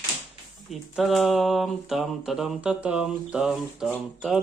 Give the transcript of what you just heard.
І та-дам, там, та-дам, та-там, там, там, та.